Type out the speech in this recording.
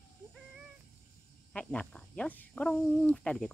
はい、仲良し。ゴロン。二人で。